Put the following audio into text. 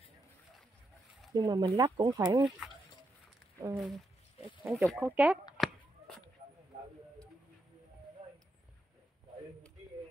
Nhưng mà mình lắp cũng khoảng chục khối cát.